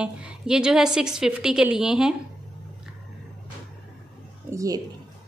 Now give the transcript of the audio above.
ये जो है 650 के लिए हैं। ये।